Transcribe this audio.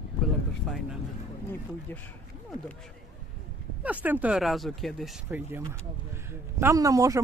Byłaby fajna. Nie pójdziesz. No dobrze. Następnego razu kiedyś pójdziemy. Tam na morze.